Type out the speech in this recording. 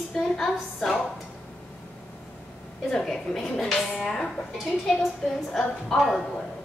Teaspoon of salt. It's okay if you make a mess. Yeah. 2 tablespoons of olive oil.